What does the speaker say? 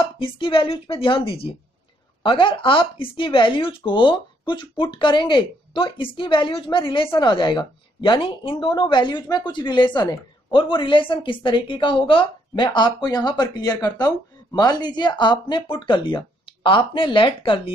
आप इसकी वैल्यूज पे ध्यान दीजिए। अगर आप इसकी वैल्यूज को कुछ पुट करेंगे तो इसकी वैल्यूज में रिलेशन आ जाएगा, यानी इन दोनों वैल्यूज में कुछ रिलेशन है, और वो रिलेशन किस तरीके का होगा मैं आपको यहां पर क्लियर करता हूं। मान लीजिए आपने पुट कर लिया, आपने लेट कर लिया।